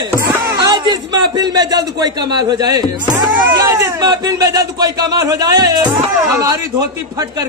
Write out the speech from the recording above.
आज इस महफिल में जल्द कोई कमाल हो जाए, आज इस महफिल में जल्द कोई कमाल हो जाए, हमारी धोती फट कर।